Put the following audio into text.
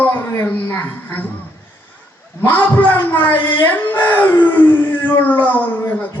வர்றேன்னா, மாப்பிள்ள நான் என்ன சொல்ல வர்றேன்னு.